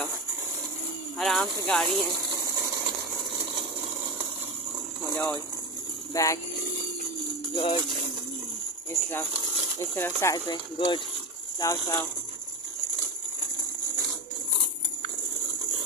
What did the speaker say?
आराम से गाड़ी है। हो जाओ बैक, गुड। इस तरफ साइड पे, गुड। चलाओ चलाओ।